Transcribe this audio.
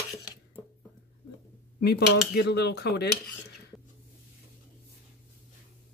Meatballs get a little coated.